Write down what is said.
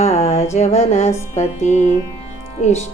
राजवनस्पती.